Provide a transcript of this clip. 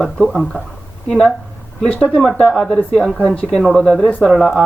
10 ಅಂಕ. ಇನ್ನು ಕ್ಲಿಷ್ಟತೆ ಮಟ್ಟ ಆಧರಿಸಿ ಅಂಕ ಹಂಚಿಕೆ ನೋಡೋದಾದರೆ ಸರಳ.